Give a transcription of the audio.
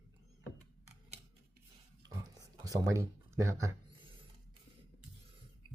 อ๋อสองใบนี้นะครับอ่ะ